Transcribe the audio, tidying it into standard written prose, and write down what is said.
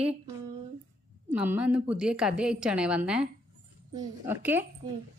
മമ്മ ഇന്ന് പുതിയ കഥയായിട്ടാണേ വന്നേ. ഓക്കെ.